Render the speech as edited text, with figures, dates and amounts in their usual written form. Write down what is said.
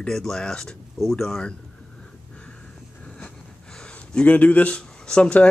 Dead last. Oh darn. You gonna do this sometime?